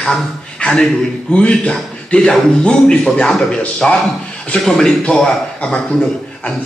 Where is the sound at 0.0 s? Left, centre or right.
Centre.